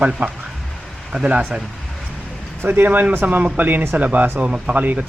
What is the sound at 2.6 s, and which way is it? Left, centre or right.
Speech, right.